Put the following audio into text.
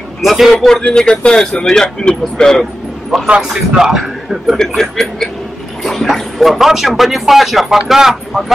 На сноуборде не катаешься, на яхту не пускают. Вот так всегда. Вот. Ну, в общем, Бонифачо, пока.